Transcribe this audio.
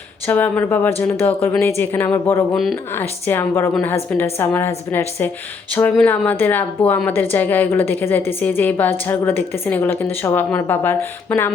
সবাই আমার বাবার জন্য দোয়া করবেন। এই যে এখানে আমার বড় বোন আসছে, আমার বড় বোন হাজব্যান্ড আসছে, আমার হাজব্যান্ড আসছে, সবাই মিলে আমাদের আব্বু আমাদের জায়গায় এগুলো দেখে যাইতেছে। এই যে এই বাঁশঝাড়গুলো দেখতেছেন, এগুলো কিন্তু সব আমার বাবার, মানে।